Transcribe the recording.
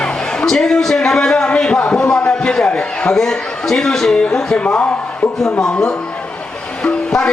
ကျေးဇူးရှင်နဘသားမိဖဘိုးဘွားများဖြစ်ကြတယ် ဟုတ်ကဲ့။ ကျေးဇူးရှင်ဦးခင်မောင် ဦးခင်မောင်တို့ ဖခ